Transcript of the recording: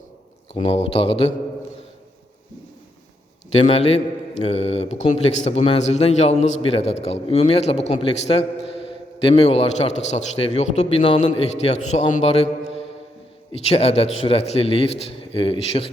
Qonaq otağıdır. Deməli, bu kompleksdə bu mənzildən yalnız bir ədəd qalıb. Ümumiyyətlə bu kompleksdə demək olar ki, artıq satışda ev yoxdur. Binanın ehtiyat su anbarı, 2 ədəd sürətli lift, işıq.